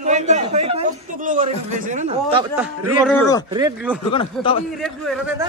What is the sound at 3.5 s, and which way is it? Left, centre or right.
Speech, centre.